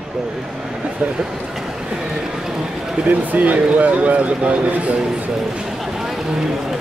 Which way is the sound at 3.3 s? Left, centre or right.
Right.